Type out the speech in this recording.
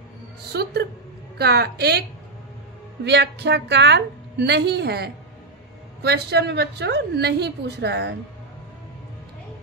सूत्र का एक व्याख्याकार नहीं है। क्वेश्चन में बच्चों नहीं पूछ रहा है।